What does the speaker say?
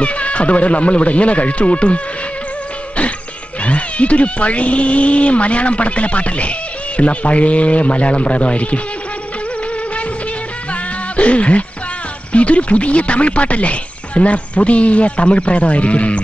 അതുവരെ നമ്മൾ ഇവിടെ എങ്ങനെ കഴിച്ചു കൂട്ടും? ഇതൊരു പഴയ മലയാളം പടത്തിലെ പാട്ടല്ലേ? എന്നാ പഴയ മലയാളം പ്രേതമായിരിക്കും. ഇതൊരു പുതിയ തമിഴ് പാട്ടല്ലേ? എന്നാ പുതിയ തമിഴ് പ്രേതമായിരിക്കും.